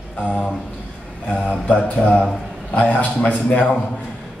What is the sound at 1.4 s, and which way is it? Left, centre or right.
Mantra, left.